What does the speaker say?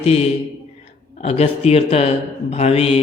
ಅಗಸ್ತೀರ್ಥ ಬಾವಿ.